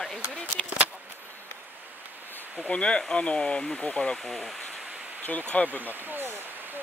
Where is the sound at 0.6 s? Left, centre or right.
Right.